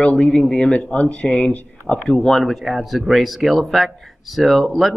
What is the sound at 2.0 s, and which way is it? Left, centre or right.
Speech, centre.